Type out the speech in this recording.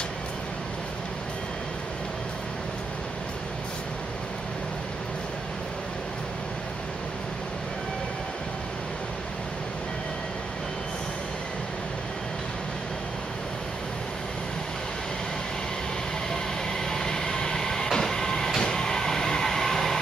(no speech)